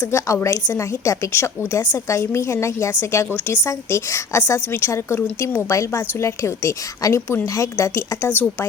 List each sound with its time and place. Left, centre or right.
0.0 s a woman's voice: left